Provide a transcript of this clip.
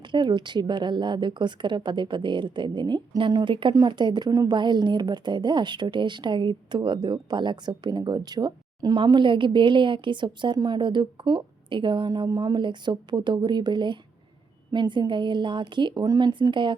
ರುಚಿ ಬರಲ್ಲ. ಅದಕ್ಕೋಸ್ಕರ ಪದೇ ಪದೇ ಹೇಳ್ತಾ ಇದ್ದೀನಿ. ನಾನು ರಿಕಾರ್ಡ್ ಮಾಡ್ತಾಯಿದ್ರೂ ಬಾಯಲ್ಲಿ ನೀರು ಬರ್ತಾಯಿದೆ, ಅಷ್ಟು ಟೇಸ್ಟಾಗಿತ್ತು ಅದು ಪಾಲಕ್ ಸೊಪ್ಪಿನ ಗೊಜ್ಜು. ಮಾಮೂಲಿಯಾಗಿ ಬೇಳೆ ಹಾಕಿ ಸೊಪ್ಪು ಸಾರು ಮಾಡೋದಕ್ಕೂ ಈಗ ನಾವು ಮಾಮೂಲಿಯಾಗಿ ಸೊಪ್ಪು, ತೊಗರಿಬೇಳೆ, ಮೆಣಸಿನ್ಕಾಯಿ ಎಲ್ಲ ಹಾಕಿ, ಒಣಮೆಣ್ಸಿನ್ಕಾಯಿ.